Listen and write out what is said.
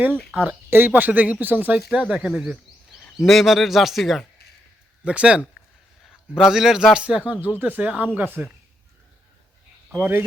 আর এই পাশে দেখি পিছন সাইডটা দেখেন, এই যে নেইমারের জার্সি গায়ে দেখছেন, ব্রাজিলের জার্সি এখন ঝুলতেছে আম গাছে। আবার এই।